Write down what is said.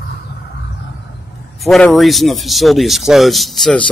For whatever reason, the facility is closed. It says